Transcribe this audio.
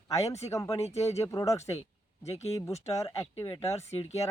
IMC कंपनीचे जे products आहे, जे की booster, activator, seed care.